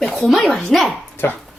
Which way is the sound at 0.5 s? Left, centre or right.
Centre.